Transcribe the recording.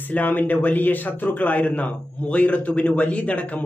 ഇസ്ലാമിന്റെ വലിയ ശത്രുക്കളായിരുന്ന മുഗീറത്ത് ബിൻ വലീദ് അടക്കം.